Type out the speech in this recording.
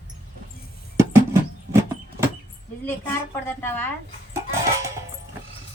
బిజిలీ కారపొడి తింటావా?